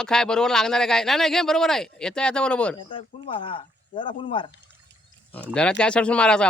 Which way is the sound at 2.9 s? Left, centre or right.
Centre.